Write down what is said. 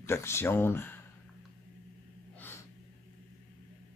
Production.